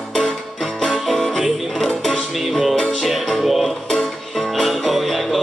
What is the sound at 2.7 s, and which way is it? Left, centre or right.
Music, centre.